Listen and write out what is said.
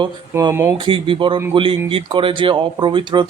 মৌখিক বিবরণগুলি ইঙ্গিত করে যে অপবিত্রতা।